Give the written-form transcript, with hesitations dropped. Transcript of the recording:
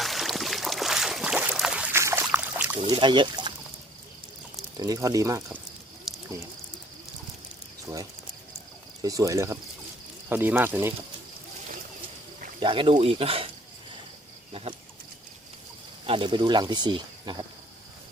ตัวนี้ได้เยอะ ตัวนี้เขาดีมากครับ นี่ สวย สวยๆเลยครับ เขาดีมากตัวนี้ครับ อยากให้ดูอีก นะครับ เดี๋ยวไปดูหลังที่สี่นะครับ